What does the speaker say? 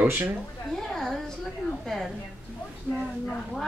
Ocean? Yeah, I was looking at that. No, no.